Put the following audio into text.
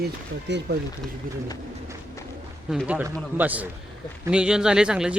तेच पाहिजे तुझी बिर्याणी. तिकडं बस नियोजन झाले चांगलं.